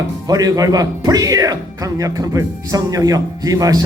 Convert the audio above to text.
허리 골반 불이여 강력한 불 성령이여 임하셔.